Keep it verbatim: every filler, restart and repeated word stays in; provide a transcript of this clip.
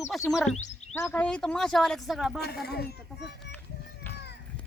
उपाशी मरण. हा काय इथं माशावाल्याचा सगळा बारदाना आहे इथं तसंच.